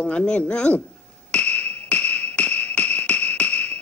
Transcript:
Ngané nang.